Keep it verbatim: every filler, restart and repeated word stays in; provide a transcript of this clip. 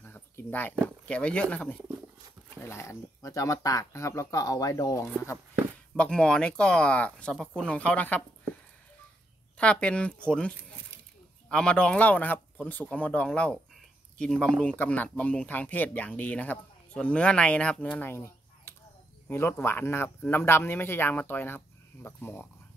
นะครับ กินได้นะครับแกะไว้เยอะนะครับนี่ หลายๆอันก็จะเอามาตากนะครับ แล้วก็เอาไว้ดองนะครับ บักหมอนี่ก็สรรพคุณของเขานะครับ ถ้าเป็นผล เอามาดองเหล้านะครับ ผลสุกเอามาดองเหล้า กินบำรุงกำหนัดบำรุงทางเพศอย่างดีนะครับ ส่วนเนื้อในนะครับ เนื้อในนี่ มีรสหวานนะครับดำๆนี่ไม่ใช่ยางมะตอยนะครับ บักหมอ